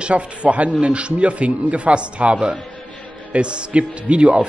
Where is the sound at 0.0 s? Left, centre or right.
Right.